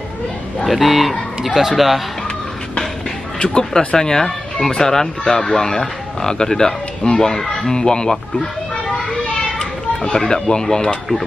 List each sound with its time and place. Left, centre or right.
0.7 s speech: centre
3.7 s speech: centre
10.1 s speech: centre